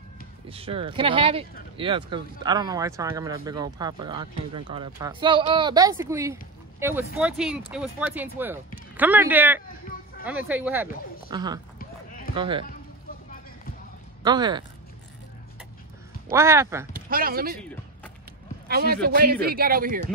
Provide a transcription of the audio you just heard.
Sure. Can I have it? Yes, because I don't know why Tyron got me that big old pop. I can't drink all that pop. So, basically, it was 14. It was 14-12. Come here, Derek. I'm going to tell you what happened. Uh-huh. Go ahead. Go ahead. What happened? Hold on, let me. I wanted to wait until he got over here.